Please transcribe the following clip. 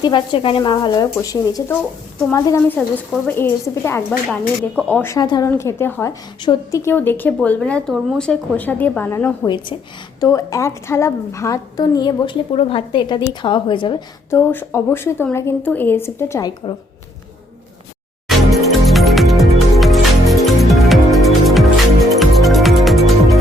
দেখতে পাচ্ছ এখানে মা ভালোভাবে কষিয়ে নিচ্ছে। তো তোমাদের আমি সাজেস্ট করবো এই রেসিপিটা একবার বানিয়ে দেখো, অসাধারণ খেতে হয়। সত্যি কেউ দেখে বলবে না তরমুজের খোসা দিয়ে বানানো হয়েছে। তো এক থালা ভাত তো নিয়ে বসলে পুরো ভাতটা এটা দিয়েই খাওয়া হয়ে যাবে। তো অবশ্যই তোমরা কিন্তু এই রেসিপিটা ট্রাই করো।